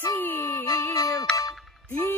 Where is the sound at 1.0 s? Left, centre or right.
Left.